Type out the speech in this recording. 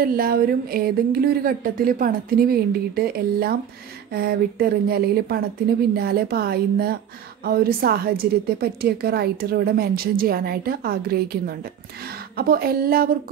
എല്ലാവരും ഏതെങ്കിലും ഒരു ഘട്ടത്തിൽ പണത്തിന് വേണ്ടിയിട്ട് എല്ലാം വിട്ടെറിഞ്ഞ് അല്ലെങ്കിൽ പണത്തിന് പിന്നാലെ പായുന്ന ആ ഒരു സാഹചര്യത്തെ പറ്റിയൊക്കെ റൈറ്റർ ഇവിടെ മെൻഷൻ ചെയ്യാനായിട്ട് ആഗ്രഹിക്കുന്നുണ്ട്. അപ്പോൾ എല്ലാവർക്കും.